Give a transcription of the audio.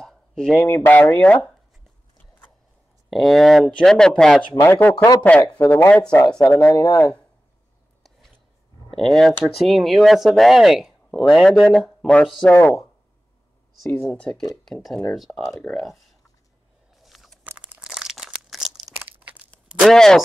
Jamie Barria. And jumbo patch, Michael Kopech for the White Sox out of 99. And for Team US of A, Landon Marceaux, season ticket contenders autograph. Bill,